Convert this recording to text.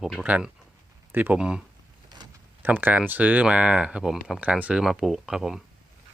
ผมทุกท่าน ที่ผม ทำการซื้อมาครับผมทำการซื้อมาปลูกครับผม